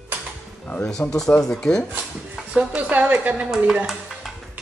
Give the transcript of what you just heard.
A ver, ¿son tostadas de qué? Son tostadas de carne molida.